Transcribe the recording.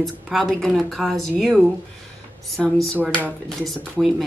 It's probably going to cause you some sort of disappointment.